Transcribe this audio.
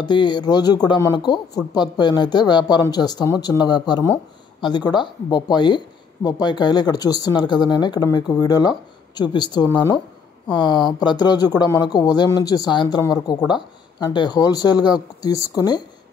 ప్రతిరోజు కూడా మనకు ఫుట్పాత్ పైన అయితే వ్యాపారం చేస్తాము, చిన్న వ్యాపారము. అది కూడా బొప్పాయి కాయలు ఇక్కడ చూస్తున్నారు కదా, నేను ఇక్కడ మీకు వీడియోలో చూపిస్తూ ఉన్నాను. ప్రతిరోజు కూడా మనకు ఉదయం నుంచి సాయంత్రం వరకు కూడా అంటే హోల్సేల్గా తీసుకుని.